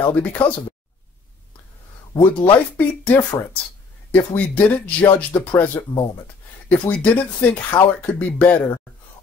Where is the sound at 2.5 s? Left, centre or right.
Left.